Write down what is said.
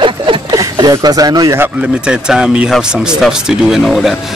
Yeah, because I know you have limited time, you have some stuff to do and all that.